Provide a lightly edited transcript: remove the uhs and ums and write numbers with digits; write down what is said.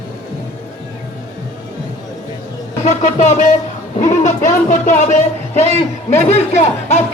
করতে হবে, বিভিন্ন ব্যায়াম করতে হবে। সেই মেসেজটা।